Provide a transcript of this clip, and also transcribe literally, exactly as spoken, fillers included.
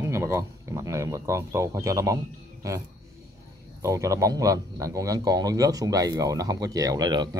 Nha bà con. Cái mặt này bà con tô phải cho nó bóng ha, tô cho nó bóng lên, đặng con rắn con nó rớt xuống đây rồi nó không có trèo lại được.